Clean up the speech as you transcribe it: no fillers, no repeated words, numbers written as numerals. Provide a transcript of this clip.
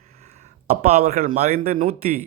அப்பா அவர்கள் மறைந்து 100.